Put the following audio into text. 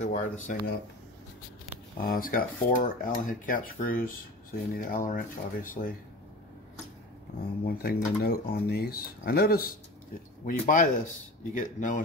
Wire this thing up. It's got 4 Allen head cap screws, so you need an Allen wrench, obviously. One thing to note on these, I noticed when you buy this, you get no